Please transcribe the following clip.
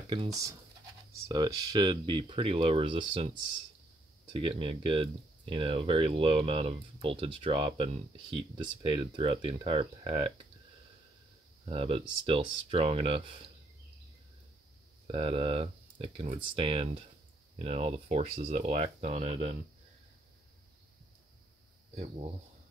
Seconds. So it should be pretty low resistance to get me a good, you know, very low amount of voltage drop and heat dissipated throughout the entire pack. But it's still strong enough that it can withstand, you know, all the forces that will act on it, and it will